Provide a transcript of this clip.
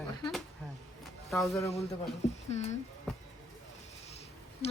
হ্যাঁ, ট্রাউজারও বলতে পারো। হুম।